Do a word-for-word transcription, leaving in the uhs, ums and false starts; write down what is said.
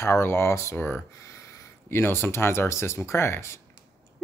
Power loss, or, you know, sometimes our system crash.